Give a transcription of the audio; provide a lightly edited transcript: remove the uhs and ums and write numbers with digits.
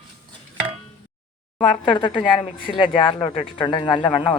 വറുത്തെടുത്തിട്ട് ഞാൻ മിക്സിയിലെ ജാറിലോട്ട് ഇട്ടിട്ടുണ്ട്. നല്ലവണ്ണം.